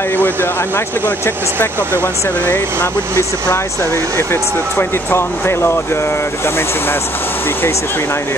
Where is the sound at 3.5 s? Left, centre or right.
Left.